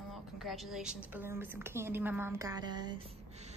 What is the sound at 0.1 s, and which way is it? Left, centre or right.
A woman's voice, centre.